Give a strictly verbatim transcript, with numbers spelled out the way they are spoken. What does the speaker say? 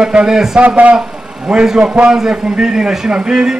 Tarehe saba mwezi wa kwanza elfu mbili na ishirini na mbili.